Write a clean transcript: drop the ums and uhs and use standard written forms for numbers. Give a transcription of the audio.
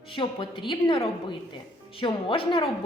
Що потрібно робити, що можна робити.